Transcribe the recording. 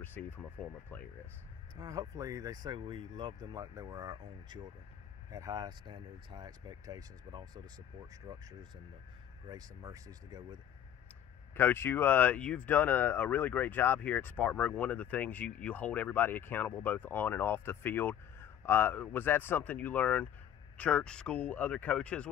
Receive from a former player is? Hopefully they say we loved them like they were our own children. Had high standards, high expectations, but also the support structures and the grace and mercies to go with it. Coach, you've done a really great job here at Spartanburg. One of the things you hold everybody accountable both on and off the field. Was that something you learned church, school, other coaches?